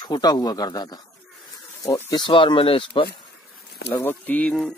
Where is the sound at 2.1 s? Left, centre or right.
Left.